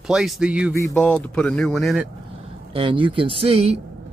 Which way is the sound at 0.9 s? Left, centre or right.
Centre.